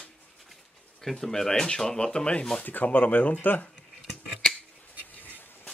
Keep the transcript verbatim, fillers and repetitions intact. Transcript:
Könnt ihr mal reinschauen. Warte mal, ich mach die Kamera mal runter.